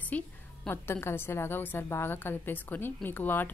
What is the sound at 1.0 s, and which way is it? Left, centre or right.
A woman's voice, left.